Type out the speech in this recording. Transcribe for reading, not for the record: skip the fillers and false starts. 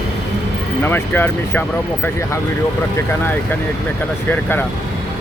नमस्कार, मी शामराव मोकाशी. हा व्हिडिओ प्रत्येकानं ऐका आणि एकमेकाला शेअर करा.